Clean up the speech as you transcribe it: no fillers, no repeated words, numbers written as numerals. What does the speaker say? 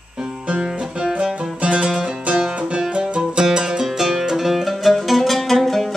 (no speech)